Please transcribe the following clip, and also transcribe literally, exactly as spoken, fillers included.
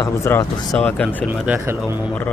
بزراعته سواء كان في المداخل أو ممرات.